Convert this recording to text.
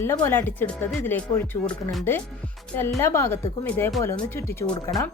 നല്ലപോലെ അടിച്ചെടുത്തത് ഇതിലേക്ക് ഒഴിച്ചു കൊടുക്കുന്നുണ്ട്. എല്ലാ ഭാഗത്തേക്കും ഇതേപോലെ ഒന്ന് ചുറ്റിച്ചു കൊടുക്കണം.